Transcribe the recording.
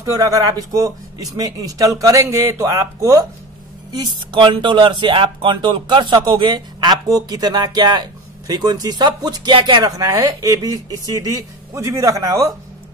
Software अगर आप इसको इसमें इंस्टॉल करेंगे तो आपको इस कंट्रोलर से आप कंट्रोल कर सकोगे। आपको कितना क्या फ्रीक्वेंसी सब कुछ क्या क्या रखना है, ABCD कुछ भी रखना हो।